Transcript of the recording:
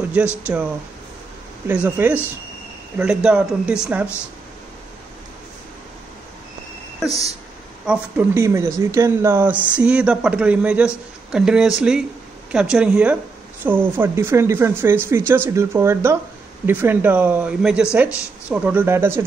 So just place the face. It will take the 20 snaps of 20 images. You can see the particular images continuously capturing here. So for different, different face features, it will provide the different images sets. So total data set.